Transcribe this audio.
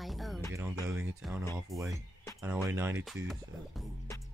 Get on going, it's an hour and a half away. And I weigh 92, so.